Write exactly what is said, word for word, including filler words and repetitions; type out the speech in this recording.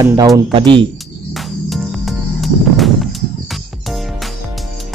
Daun padi.